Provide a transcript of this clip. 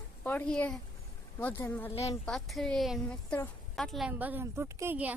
પડીએ બધામાં લેન પાથરી. મિત્રો, આટલા બધા ભટકી ગયા.